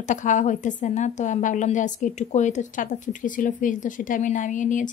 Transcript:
খাওয়া হইতেছে না। তো আমি ভাবলাম যে আজকে একটু করে, তো চাতা চুটকি ছিল ফ্রিজ, তো সেটা আমি নামিয়ে নিয়েছি।